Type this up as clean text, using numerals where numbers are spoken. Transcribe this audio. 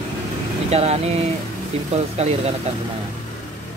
Ini cara ini simple sekali rekan-rekan semuanya.